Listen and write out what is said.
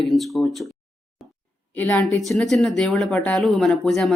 ఉపయోగించుకోవచ్చు. ఇలాంటి చిన్న చిన్న దేవుళ్ళ పటాలు మన పూజా.